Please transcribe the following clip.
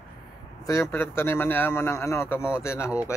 Ito yung pinagtaniman ni Amo ng ano, kamote na hukay.